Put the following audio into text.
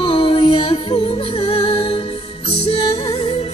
呀，歡向。